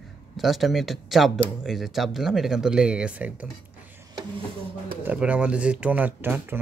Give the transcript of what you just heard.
Just আমি এটা চাপ দেবো, এই যে চাপ দিলাম, এটা কিন্তু লেগে গেছে একদম। তারপরে আমাদের যে টোনারটা।